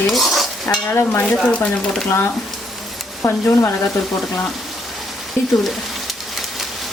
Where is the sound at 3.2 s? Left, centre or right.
Left.